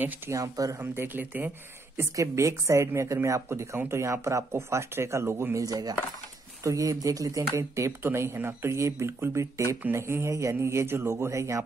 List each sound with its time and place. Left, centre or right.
0.3 s speech: right
0.7 s speech: right
2.1 s speech: right
5.6 s speech: right
6.6 s speech: right
7.5 s speech: right